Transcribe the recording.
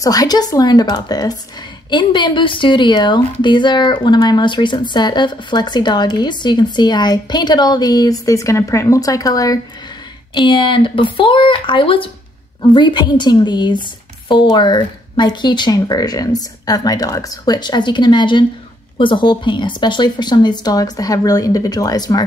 So I just learned about this. In Bambu Studio, these are one of my most recent set of Flexi Doggies. So you can see I painted all these. These are gonna print multicolor. And before I was repainting these for my keychain versions of my dogs, which, as you can imagine, was a whole paint, especially for some of these dogs that have really individualized markings.